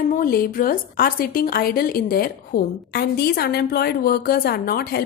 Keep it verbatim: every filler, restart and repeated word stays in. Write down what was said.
And more laborers are sitting idle in their home, and these unemployed workers are not helping.